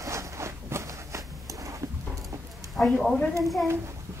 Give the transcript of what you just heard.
Are you older than 10?